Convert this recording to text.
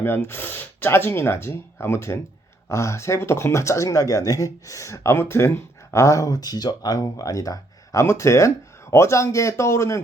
짜증이 나지. 아무튼 아, 새해부터 겁나 짜증나게 하네. 아무튼 아우 뒤져. 아우 아니다. 아무튼 어장계에 떠오르는.